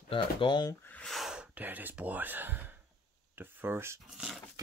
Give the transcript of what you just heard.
That gone. There it is, boys. The first.